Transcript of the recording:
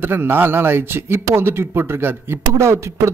4 நாள் ஆயிடுச்சு. இப்போ வந்து ட்வீட் போட்டிருக்காரு. இப்போ கூட அவர் ட்வீட்.